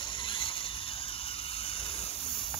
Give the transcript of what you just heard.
(no speech)